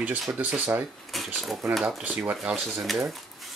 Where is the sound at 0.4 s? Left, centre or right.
Right.